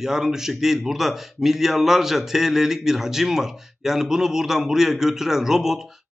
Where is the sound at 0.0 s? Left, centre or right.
Centre.